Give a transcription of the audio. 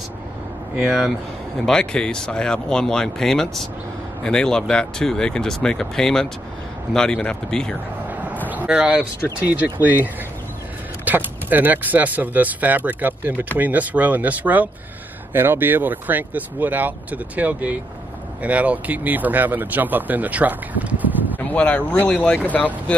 And in my case, I have online payments, and they love that too. They can just make a payment and not even have to be here. Where I have strategically tucked an excess of this fabric up in between this row and this row, and I'll be able to crank this wood out to the tailgate, and that'll keep me from having to jump up in the truck. And what I really like about